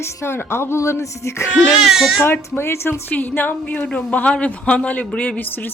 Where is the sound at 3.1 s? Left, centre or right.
Left.